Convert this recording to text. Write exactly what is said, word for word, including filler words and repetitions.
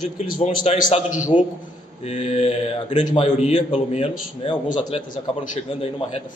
Que eles vão estar em estado de jogo, é, a grande maioria, pelo menos, né? Alguns atletas acabaram chegando aí numa reta.